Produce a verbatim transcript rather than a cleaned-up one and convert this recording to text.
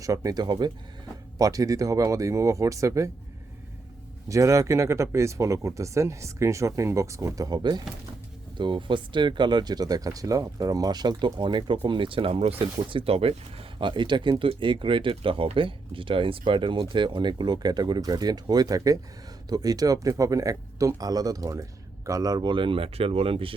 Shot নিতে হবে, পাঠিয়ে দিতে হবে আমাদের ইমো বা হোয়াটসঅ্যাপে। যারা কেনাকাটা পেজ ফলো করতেছেন, স্ক্রিনশট ইনবক্স করতে হবে। তো ফার্স্টের কালার যেটা দেখাচ্ছিলাম, আপনারা মার্শাল তো অনেক রকম নিচ্ছেন, আমরাও সেল করছি, তবে এটা কিন্তু এ গ্রেডেরটা হবে, যেটা ইন্সপায়ার্ডের মধ্যে অনেকগুলো ক্যাটাগরি ভ্যারিয়েন্ট হয়ে থাকে। তো এটা আপনি পাবেন একদম আলাদা ধরনের কালার বলেন, ম্যাটেরিয়াল বলেন, বিশেষ।